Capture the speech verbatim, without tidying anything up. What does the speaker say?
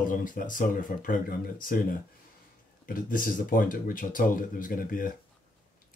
Onto that solar if I programmed it sooner. But this is the point at which I told it there was going to be a